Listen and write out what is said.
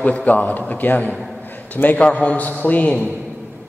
With God again, to make our homes clean.